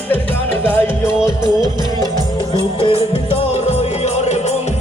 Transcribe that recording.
গান গাইও তুমি বুকের ভিতর।